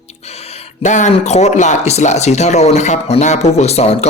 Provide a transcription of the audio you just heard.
ด้านโค้ชหลาดอิสระศรีทโรนะครับหัวหน้าผู้ฝึกสอนก็